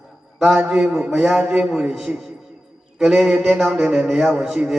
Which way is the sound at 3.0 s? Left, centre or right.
Centre.